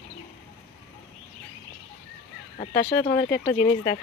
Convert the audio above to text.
আর তার সাথে তোমাদেরকে একটা জিনিস দেখা।